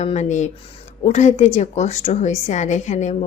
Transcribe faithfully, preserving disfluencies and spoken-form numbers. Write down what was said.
মানে উঠাইতে যে কষ্ট হয়েছে। আর এখানে।